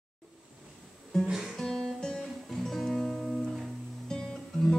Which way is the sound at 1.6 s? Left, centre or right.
Centre.